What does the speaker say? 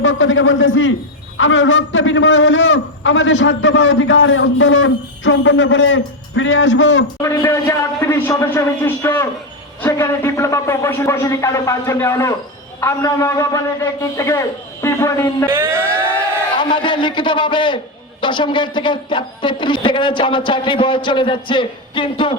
পক্ষ থেকে বলতেছি, আমরা রক্ত বিনিময় হলেও আমাদের সাধ্য বা অধিকার আন্দোলন সম্পন্ন করে ফিরে আসবো। 38 সদস্য বিশিষ্ট, সেখানে ডিপ্লোমা প্রকৌশলী কেন পাঁচজন নেওয়া হলো? আমরা নওগাঁ পলিটেকনিক থেকে তীব্র নিন্দা। আমাদের লিখিতভাবে দশম গেট থেকে 33 দেখা যাচ্ছে আমার চাকরি বয়স চলে যাচ্ছে, কিন্তু।